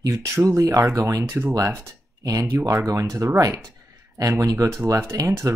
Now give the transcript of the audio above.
You truly are going to the left and you are going to the right. And when you go to the left and to the